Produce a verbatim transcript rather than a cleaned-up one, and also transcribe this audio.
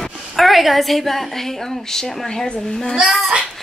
Alright guys, hey back. Hey, oh shit, my hair's a mess.